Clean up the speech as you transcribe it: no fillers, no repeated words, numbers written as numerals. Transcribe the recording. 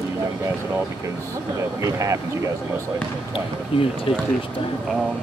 You young guys at all, because if that move happens, you guys will most likely be playing. You gonna take yours back?